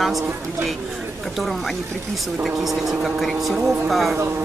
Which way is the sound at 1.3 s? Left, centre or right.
Centre.